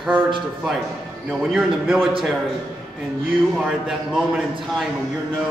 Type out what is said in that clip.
Courage to fight. You know, when you're in the military and you are at that moment in time when you know